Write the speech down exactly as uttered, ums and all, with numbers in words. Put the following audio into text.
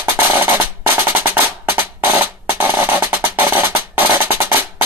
(no speech)